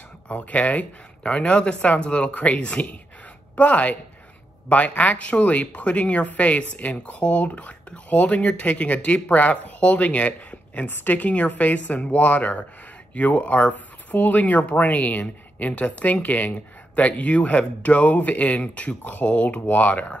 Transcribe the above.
okay? Now I know this sounds a little crazy, but by actually putting your face in cold, taking a deep breath, holding it, and sticking your face in water, you are fooling your brain into thinking that you have dove into cold water.